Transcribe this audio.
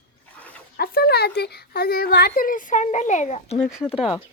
అసలు అది వాటర్ ఇస్తుందా లేదా? నక్షత్ర.